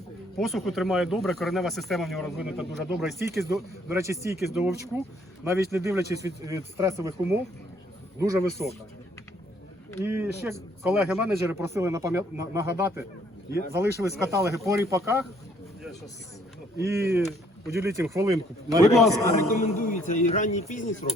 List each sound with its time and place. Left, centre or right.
0.3 s speech: centre
10.0 s speech: centre
16.7 s speech: centre
18.9 s speech: centre
19.5 s a man's voice: left